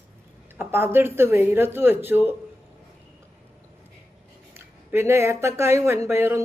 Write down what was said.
അപ്പം അതെടുത്ത് വെയിലത്ത് വെച്ചു. പിന്നെ ഏത്തക്കായും വൻപയറും.